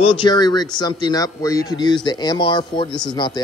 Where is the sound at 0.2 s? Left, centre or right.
Centre.